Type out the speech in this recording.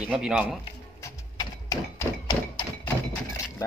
อีกเนาะพี่น้องเนาะ